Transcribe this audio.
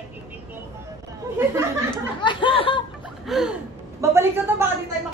Babalik na to, baka di tayo.